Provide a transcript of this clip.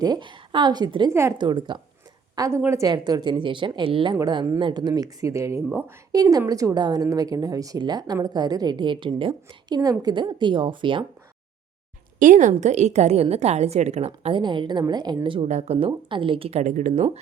ആവശ്യത്തിന് ചേർത്ത് കൊടുക്കാം. അതും കൂടെ ചേർത്ത് കൊടുത്തതിന് ശേഷം എല്ലാം കൂടെ നന്നായിട്ടൊന്ന് മിക്സ് ചെയ്ത് കഴിയുമ്പോൾ ഇനി നമ്മൾ ചൂടാവാനൊന്നും വെക്കേണ്ട ആവശ്യമില്ല. നമ്മുടെ കറി റെഡി ആയിട്ടുണ്ട്. ഇനി നമുക്കിത് തീ ഓഫ് ചെയ്യാം. ഇനി നമുക്ക് ഈ കറി ഒന്ന് താളിച്ചെടുക്കണം. അതിനായിട്ട് നമ്മൾ എണ്ണ ചൂടാക്കുന്നു, അതിലേക്ക് കടുകിടുന്നു.